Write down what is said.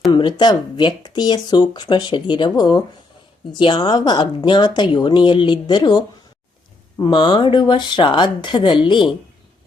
ಮೃತ ವ್ಯಕ್ತಿಯ ಸೂಕ್ಷ್ಮ ಶರೀರವು ಯಾವ ಅಜ್ಞಾತ ಯೋನಿಯಲ್ಲಿದ್ದರೂ ಮಾಡುವ ಶ್ರಾದ್ದದಲ್ಲಿ.